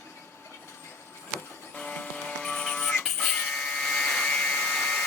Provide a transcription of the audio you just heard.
(no speech)